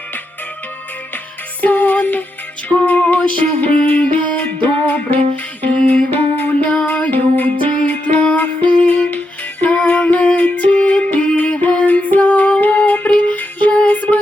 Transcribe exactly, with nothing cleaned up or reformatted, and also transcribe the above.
Сонечко ще гріє добре, і гуляють дітлахи, та летіти ген за обрій вже.